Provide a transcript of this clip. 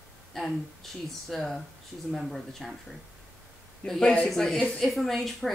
And she's a member of the Chantry. But yeah, it's like if a mage